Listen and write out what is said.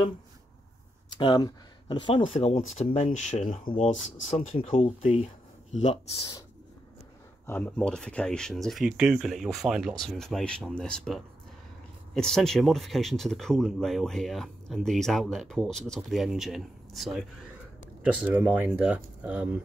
And the final thing I wanted to mention was something called the Lutz modifications. If you Google it, you'll find lots of information on this, but it's essentially a modification to the coolant rail here and these outlet ports at the top of the engine. So just as a reminder,